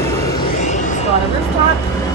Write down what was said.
Let's go on the rooftop.